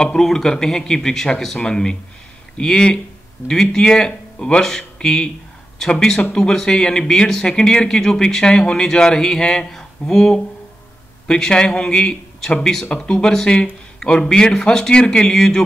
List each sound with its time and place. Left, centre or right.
0.0 s speech: centre